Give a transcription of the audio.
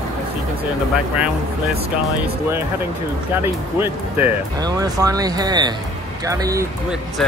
As you can see in the background, clear skies. We're heading to Carriiguete. And we're finally here, Carriiguete.